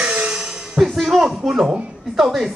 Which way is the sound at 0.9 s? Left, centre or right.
Centre.